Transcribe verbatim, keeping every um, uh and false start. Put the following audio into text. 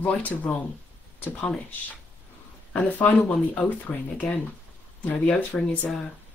Right a wrong, to punish. And the final one, the oath ring, again. You know, the oath ring is a